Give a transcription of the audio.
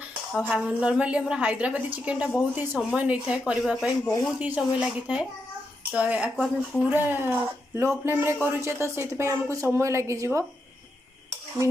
ଆଉ ନର୍ମାଲି ଆମର ହାଇଦ୍ରାବାଦୀ ଚିକେନଟା ବହୁତ ହି ସମୟ ନେଇଥାଏ କରିବା ପାଇଁ, ବହୁତ ହି ସମୟ ଲାଗିଥାଏ। ତ ୟାକୁ ଆମେ ପୁରା ଲୋ ଫ୍ଲେମ୍ରେ କରୁଛେ, ତ ସେଇଥିପାଇଁ ଆମକୁ ସମୟ ଲାଗିଯିବ।